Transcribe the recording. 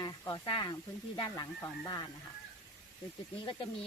ก่อสร้างพื้นที่ด้านหลังของบ้านนะคะ คือจุดนี้ก็จะมี